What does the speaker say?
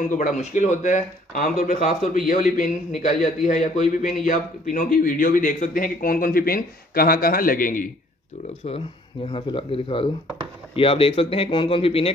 उनको बड़ा मुश्किल होता है। आमतौर पे ख़ास तौर पे ये वाली पिन निकल जाती है या कोई भी पिन, या आप पिनों की वीडियो भी देख सकते हैं कि कौन कौन सी पिन कहाँ कहाँ लगेंगी। थोड़ा सा यहाँ से ला के दिखा दो, ये आप देख सकते हैं कौन कौन सी पिनें।